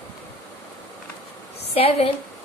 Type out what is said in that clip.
7.